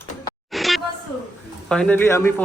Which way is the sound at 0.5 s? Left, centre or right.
Centre.